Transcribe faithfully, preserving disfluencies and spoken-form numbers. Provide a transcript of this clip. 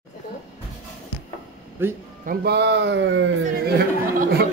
はい、乾杯。